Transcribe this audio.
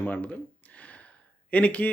കണ്ടത്. എനിക്ക്